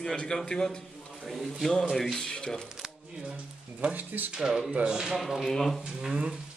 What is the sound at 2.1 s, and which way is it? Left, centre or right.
Chuckle, centre.